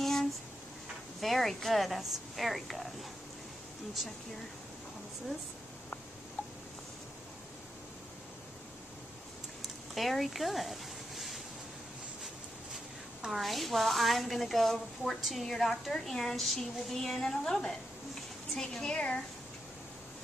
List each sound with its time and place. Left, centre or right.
0.0 s a sound: centre
1.2 s a woman's voice: centre
9.9 s speech: centre
12.7 s a woman's voice: centre